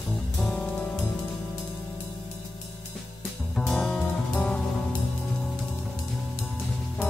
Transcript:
(no speech)